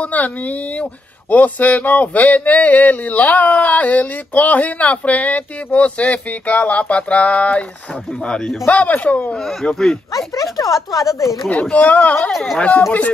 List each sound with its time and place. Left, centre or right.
0.0 s speech: left
8.6 s speech: left
9.4 s speech: centre
10.1 s speech: left
11.7 s speech: left
12.3 s speech: centre